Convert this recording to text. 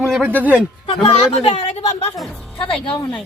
বাড়িতে দিন। আমার বাড়িতে। সাদাই গাও নাই।